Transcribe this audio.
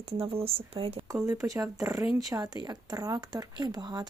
На велосипеді, коли почав дринчати як трактор, і багато.